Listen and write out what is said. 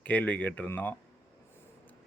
கேள்வி கேட்டிருந்தோம்.